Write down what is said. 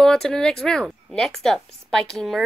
Go on to the next round. Next up, Spiking